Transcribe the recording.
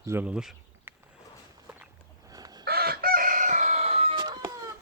Güzel olur.